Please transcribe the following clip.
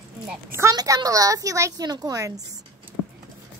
Next. Comment down below if you like unicorns.